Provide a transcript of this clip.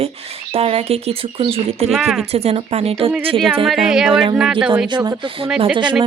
তার আগে কিছুক্ষণ ঝুড়িতে রেখে দিচ্ছে যেন পানিটা ছেড়ে যায়, কারণ ব্রয়লার মুরগিটা অনেক সময় ভাজার সময়।